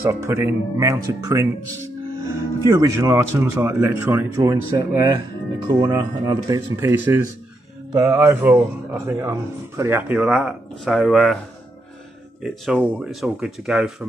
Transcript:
I've put in mounted prints, a few original items like the electronic drawing set there in the corner and other bits and pieces. But overall, I think I'm pretty happy with that. So it's all good to go from